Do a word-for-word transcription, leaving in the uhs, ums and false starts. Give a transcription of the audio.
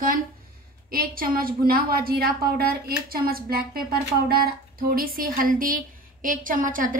एक चम्मच भुना हुआ जीरा पाउडर, एक चम्मच black pepper powder, थोड़ी सी हल्दी, एक चम्मच अदरक।